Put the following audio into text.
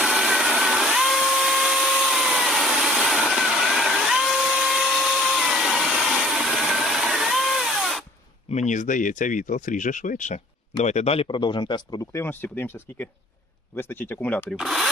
Мені здається, Vitals ріже швидше. Давайте далі продовжимо тест продуктивності, подивимося, скільки вистачить акумуляторів.